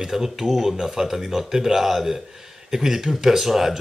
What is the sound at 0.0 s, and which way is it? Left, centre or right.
Speech, centre.